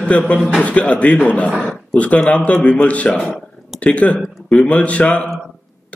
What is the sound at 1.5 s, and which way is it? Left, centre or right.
Speech, centre.